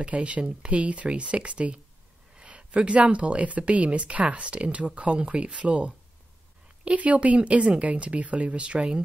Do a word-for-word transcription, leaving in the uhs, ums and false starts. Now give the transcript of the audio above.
Application P three sixty. For example, if the beam is cast into a concrete floor. If your beam isn't going to be fully restrained,